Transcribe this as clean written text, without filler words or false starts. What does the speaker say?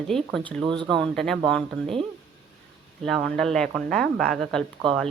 ఇది కొంచెం లూజ్గా ఉంటేనే బాగుంటుంది. ఇలా ఉండలు లేకుండా బాగా కలుపుకోవాలి.